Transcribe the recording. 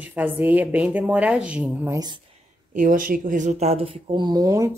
De fazer, é bem demoradinho, mas eu achei que o resultado ficou muito